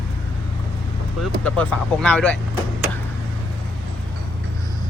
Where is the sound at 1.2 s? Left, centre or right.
Centre.